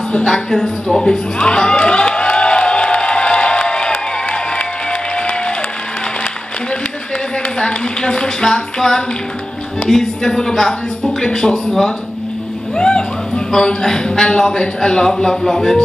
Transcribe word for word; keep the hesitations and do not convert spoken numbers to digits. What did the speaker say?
Danke, dass du da bist. Danke. Und an dieser Stelle sei gesagt, Niklas von Schwarzdorn ist der Fotograf, der das Booklet geschossen hat. Und I love it, I love, love, love it.